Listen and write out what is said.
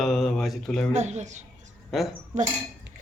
भाजी तुला एवढी? बस बस. हा. बस.